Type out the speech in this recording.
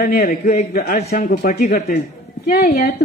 नहीं आ रहा, क्यों? एक आज शाम को पार्टी करते हैं। क्या है यार?